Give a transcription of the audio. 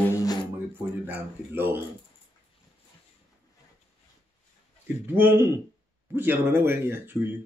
Mo ma gipwonyo dano ki long. Gidwong gucito bene weng i Acholi.